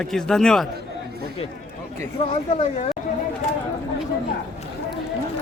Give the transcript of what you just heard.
नक्कीच, धन्यवाद. ओके.